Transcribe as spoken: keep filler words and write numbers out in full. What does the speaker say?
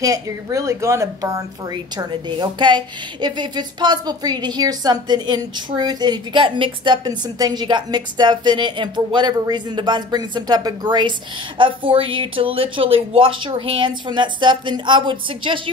You're really going to burn for eternity, okay? If, if it's possible for you to hear something in truth, and if you got mixed up in some things, you got mixed up in it, and for whatever reason, the divine's bringing some type of grace uh, for you to literally wash your hands from that stuff, then I would suggest you